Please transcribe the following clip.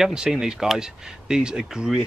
You haven't seen these guys, these are great.